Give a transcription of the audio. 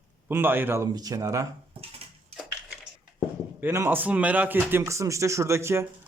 Bunu da ayıralım bir kenara. Benim asıl merak ettiğim kısım işte şuradaki.